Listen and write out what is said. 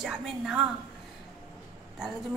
যাবে না, তাহলে তুমি।